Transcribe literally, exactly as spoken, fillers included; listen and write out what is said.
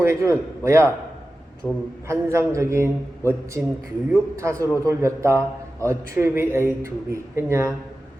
해준 뭐야? 좀 환상적인 멋진 교육 탓으로 돌렸다. Attribute A to B 했냐?